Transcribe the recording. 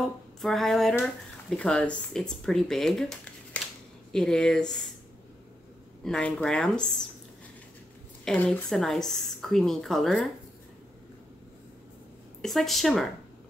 For a highlighter because it's pretty big. It is 9 grams and it's a nice creamy color. It's like shimmer.